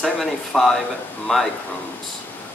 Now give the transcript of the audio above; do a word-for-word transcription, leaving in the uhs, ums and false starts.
seventy-five microns.